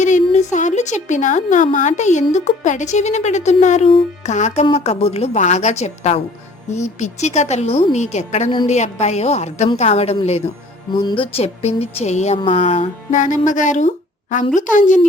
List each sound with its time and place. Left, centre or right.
0.0 s a woman's voice: left